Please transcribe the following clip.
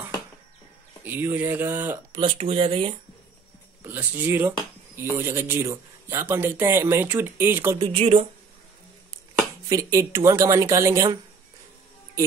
ये हो जाएगा +2 हो जाएगा, ये +0, ये हो जाएगा 0। यहाँ पर हम देखते हैं magnitude a equal to 0। फिर a21 का मान निकालेंगे हम।